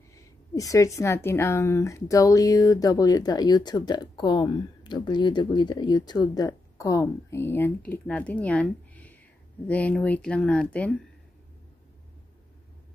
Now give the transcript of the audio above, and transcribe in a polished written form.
I-search natin ang www.youtube.com. www.youtube.com. Ayan, click natin yan. Then, wait lang natin.